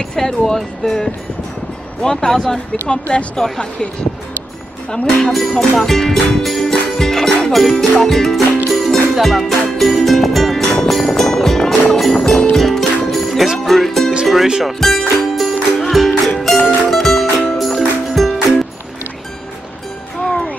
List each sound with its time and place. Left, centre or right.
0.1 s speech: centre
2.9 s speech: left
5.3 s speech: centre
9.1 s music: centre
12.5 s music: centre
14.2 s speech: centre
14.6 s music: centre
20.2 s music: centre